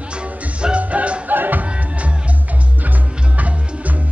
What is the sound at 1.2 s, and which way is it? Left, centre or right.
Music, right.